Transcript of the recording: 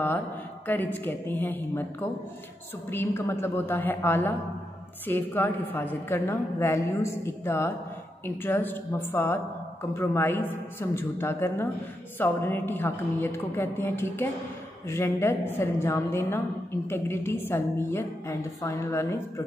करेज कहते हैं हिम्मत को। सुप्रीम का मतलब होता है आला। सेफ गार्ड हिफाजत करना। वैल्यूज़ इकदार। इंटरेस्ट मफाद। कंप्रोमाइज़ समझौता करना। सॉवरेनिटी हाकमियत को कहते हैं, ठीक है। रेंडर सरंजाम देना। Integrity सालमियत। And the final one is।